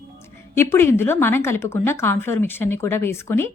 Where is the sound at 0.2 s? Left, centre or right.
Centre.